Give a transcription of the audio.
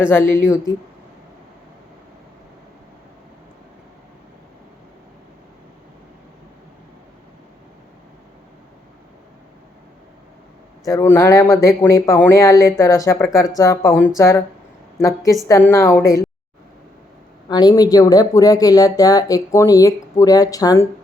झालेली होती. तर उन्हाळ्यामध्ये कुणी पाहुणे आले तर अशा प्रकारचा पाहुणचार नक्कीच त्यांना आवडेल. आणि मी जेवढ्या पुऱ्या केल्या त्या एकूण एक पुऱ्या छान.